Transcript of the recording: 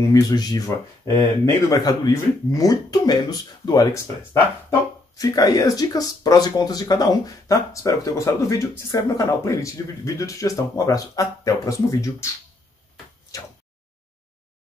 Mizugiva, nem do Mercado Livre, muito menos do AliExpress, tá? Então, fica aí as dicas, prós e contras de cada um, tá? Espero que tenham gostado do vídeo. Se inscreve no canal, playlist de vídeo de sugestão. Um abraço, até o próximo vídeo. Tchau!